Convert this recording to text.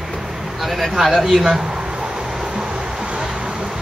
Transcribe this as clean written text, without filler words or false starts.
ไหนๆถ่ายแล้วยีนมา